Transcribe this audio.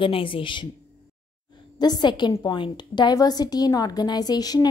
Organization. The second point, diversity in organization.